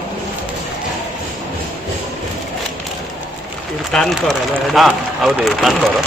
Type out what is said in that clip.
ಇದು ಕಾರ್ನ್ಫ್ಲವರ್ ಅಲ್ವಾ? ಹಾಂ, ಹೌದು, ಇದು ಕಾರ್ನ್ಫ್ಲವರು.